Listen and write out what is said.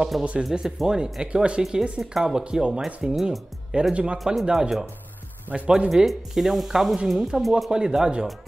Para vocês desse fone é que eu achei que esse cabo aqui, ó, o mais fininho, era de má qualidade, ó. Mas pode ver que ele é um cabo de muita boa qualidade, ó.